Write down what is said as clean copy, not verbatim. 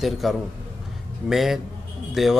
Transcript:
करूँ। मैं देवर।